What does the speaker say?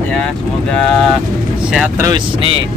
Ya, semoga sehat terus nih.